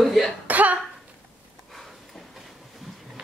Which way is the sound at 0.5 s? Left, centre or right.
Right.